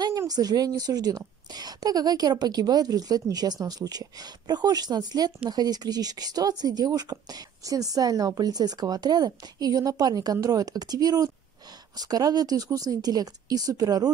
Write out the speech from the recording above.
К сожалению, не суждено, так как Акира погибает в результате несчастного случая. Проходит 16 лет, находясь в критической ситуации, девушка, член социального полицейского отряда и ее напарник-андроид активируют высокоразвитый искусственный интеллект и супероружие.